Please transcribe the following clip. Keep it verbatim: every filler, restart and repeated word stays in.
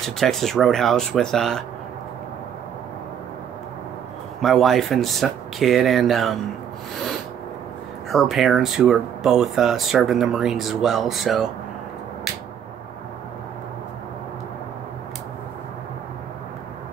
To Texas Roadhouse with uh, my wife and kid and um, her parents, who are both uh, served in the Marines as well. So.